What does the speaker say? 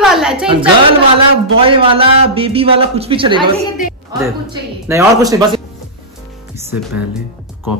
वाला चाहिए, गर्ल वाला, बॉय वाला, बेबी वाला, कुछ भी चलेगा बस। और कुछ चाहिए? नहीं, और कुछ नहीं, बस। इससे पहले।